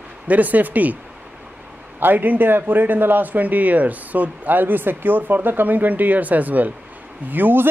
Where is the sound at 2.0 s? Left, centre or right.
Right.